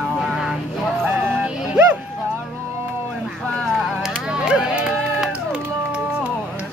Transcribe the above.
Sorrow and pride. Praise the Lord.